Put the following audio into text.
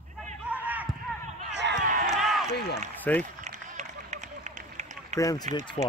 3-1. See? Preempted it twice.